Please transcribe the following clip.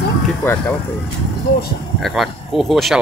Que cor é aquela cor? Roxa. É aquela cor roxa.